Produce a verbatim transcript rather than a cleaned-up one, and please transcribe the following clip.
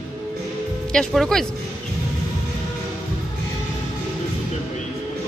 Queres pôr a coisa?